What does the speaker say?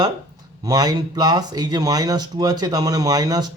Plus এই যে minus two আছে, তার মানে মাইনাস।